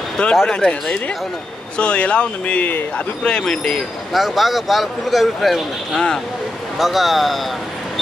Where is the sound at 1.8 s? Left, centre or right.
Left.